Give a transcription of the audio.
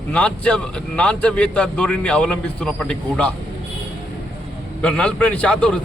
నాంచవేత ధోరణిని అవలంబిస్తున్నప్పటికీ కూడా 42%